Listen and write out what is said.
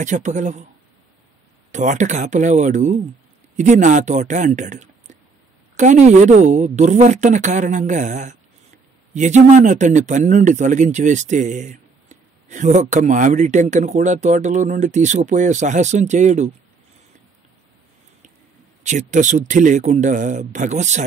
చెప్పగలవు? తోట కాపలావాడు ఇది నా తోట అంటాడు. కానీ ఏదో దుర్వర్తన కారణంగా యజమాని అతన్ని పని నుండి తొలగించి వేస్తే ఒక్క మామిడి టెంకను కూడా తోటలో నుండి తీసుకుపోయే సాహసం చేయడు. చిత్తశుద్ధి లేకుండా భగవత్